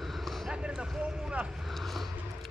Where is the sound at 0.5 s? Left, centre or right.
Centre.